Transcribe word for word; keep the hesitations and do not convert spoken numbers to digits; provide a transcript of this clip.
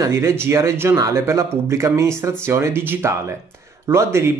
Di regia regionale per la pubblica amministrazione digitale. Lo ha deliberato.